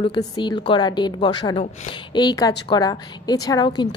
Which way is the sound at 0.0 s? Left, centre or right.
Centre.